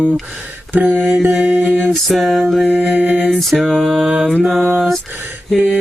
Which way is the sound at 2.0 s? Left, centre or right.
Centre.